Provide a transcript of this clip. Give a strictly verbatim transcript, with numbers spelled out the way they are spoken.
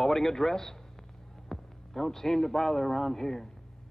Forwarding address? Don't seem to bother around here.